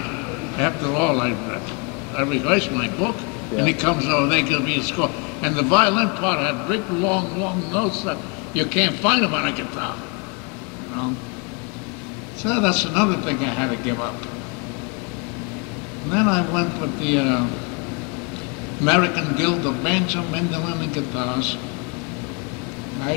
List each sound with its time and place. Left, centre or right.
0.0 s a man's voice: centre
12.4 s a man's voice: centre
16.1 s a man's voice: centre
18.9 s a man's voice: centre